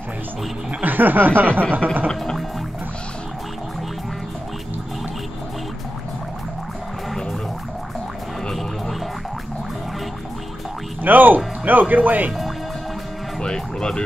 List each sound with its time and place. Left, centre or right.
0.8 s speech: right
11.0 s speech: right
13.4 s music: centre